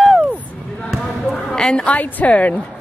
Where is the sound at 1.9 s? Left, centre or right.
Left.